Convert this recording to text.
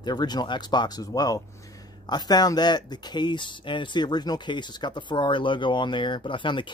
The original Xbox as well. I found that the case, and it's the original case, it's got the Ferrari logo on there, but I found the